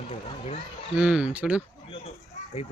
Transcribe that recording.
చూడు.